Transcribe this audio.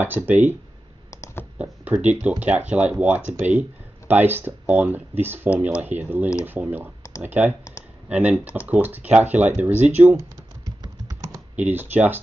To be, predict or calculate y to be based on this formula here, the linear formula, okay? And then of course to calculate the residual, it is just